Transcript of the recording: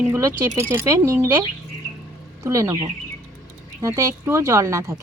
গুলো চেপে চেপে নিংড়ে তুলে নেব, যাতে একটুও জল না থাকে।